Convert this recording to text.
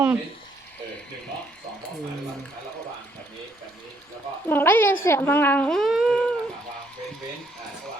เออหนึ่งบล็อกสองบล็อกสามบล็อกแล้วเราก็วางแบบนี้แบบนี้แล้วก็ เหมือนได้ยินเสียงบางอย่าง วางเว้นเว้นแล้วก็วาง